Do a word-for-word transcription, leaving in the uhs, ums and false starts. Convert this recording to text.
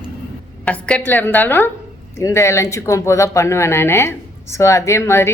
மஸ்கட்டில் இருந்தாலும் இந்த lunch combo தான் பண்ணுவேன் நான். ஸோ அதே மாதிரி.